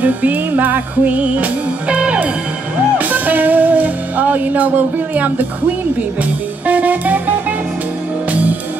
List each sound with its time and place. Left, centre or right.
0.0 s music: right
6.6 s music: right